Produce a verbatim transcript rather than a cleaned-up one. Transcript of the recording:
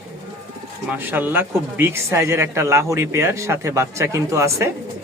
মাশাল্লাহ, খুব বিগ সাইজের একটা লাহোরি পেয়ার, সাথে বাচ্চা কিন্তু আছে।